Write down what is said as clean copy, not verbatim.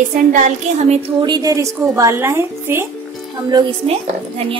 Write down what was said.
बेसन डाल के हमें थोड़ी देर इसको उबालना है, फिर हम लोग इसमें धनिया।